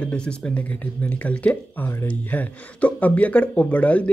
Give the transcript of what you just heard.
Basis पे negative में निकल के आ रही है। तो अभी अगर ओवरऑल।